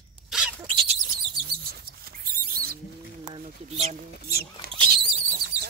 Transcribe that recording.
នៅជិតបាន។